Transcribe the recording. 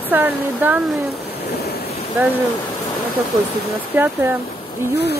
Официальные данные, даже на какой сегодня у нас 5 июня.